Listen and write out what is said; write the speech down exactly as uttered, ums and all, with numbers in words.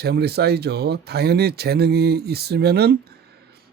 재물이 쌓이죠. 당연히 재능이 있으면은.